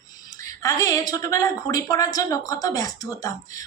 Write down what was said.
আগে ছোটোবেলায় ঘুড়ি পড়ার জন্য কত ব্যস্ত হতাম।